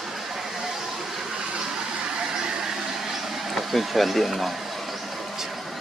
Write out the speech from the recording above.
ឃើញច្រើនទៀតមក។